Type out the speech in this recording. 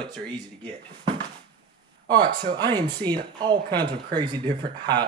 Are easy to get. All right, so I am seeing all kinds of crazy different high